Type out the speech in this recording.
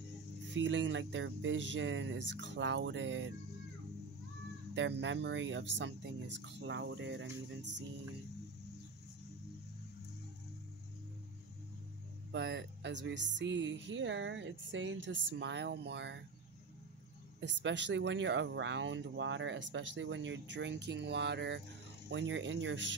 Feeling like their vision is clouded. Their memory of something is clouded, I'm even seeing. But as we see here, it's saying to smile more. Especially when you're around water, especially when you're drinking water, when you're in your